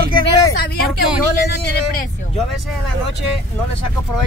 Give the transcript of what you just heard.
Pero sabías que un niño no tiene precio. Yo a veces en la noche no le saco provecho.